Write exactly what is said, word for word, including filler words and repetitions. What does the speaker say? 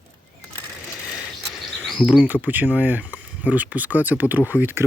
Брунька починає розпускатися, потроху відкриватися.